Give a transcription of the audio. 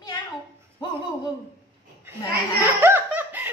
Meow. Wow.